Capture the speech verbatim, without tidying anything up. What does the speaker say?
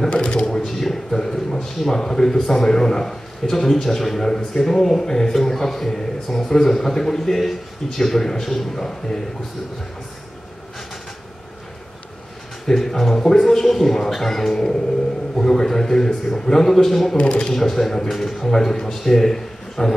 中で総合いちいをいただいておりますし、まあ、タブレットスタンドのようなちょっとニッチな商品になるんですけれども、えー、それもか、えー、そのそれぞれのカテゴリーでいちいを取るような商品が、えー、複数ございます。で、あの個別の商品はあのご評価いただいているんですけど、ブランドとしてもっともっと進化したいなというふうに考えておりまして、あの。